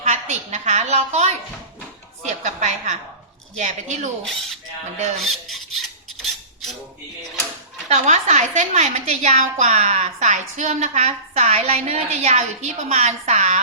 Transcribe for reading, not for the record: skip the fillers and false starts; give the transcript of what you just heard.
พลาสติกนะคะ เราก็ เสียบกลับไปค่ะ แหย่ไปที่รูเหมือนเดิม แต่ว่าสายเส้นใหม่มันจะยาวกว่าสายเชื่อมนะคะ สาย liner จะยาวอยู่ที่ประมาณ